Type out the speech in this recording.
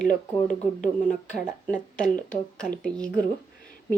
కోడిగుడ్డు మునక్కాడ నెత్తళ్ళతో కలిపి ఇగురు. మీ.